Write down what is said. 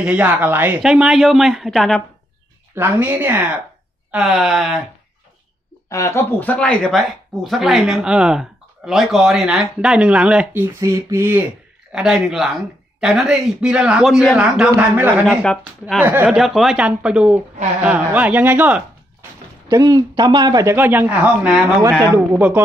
ใช่ยากอะไร ใช้ไม้เยอะไหมอาจารย์ครับ หลังนี้เนี่ยก็ปลูกสักไร่เถอะไปปลูกสักไร่หนึ่ง100 กอนี่นะ ได้หนึ่งหลังเลย อีก4 ปีก็ได้หนึ่งหลังจากนั้นได้อีกปีละหลัง วนเวียน ปีละหลังทำทันไหมล่ะครับนี้ ครับเดี๋ยวขออาจารย์ไปดูว่ายังไงก็ถึงทำบ้านไปแต่ก็ยัง ห้องน้ำ วัสดุอุปกรณ์